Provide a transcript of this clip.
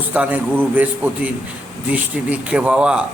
স্থানে গুরু বৃহস্পতির দৃষ্টি নিক্ষেপ হওয়া।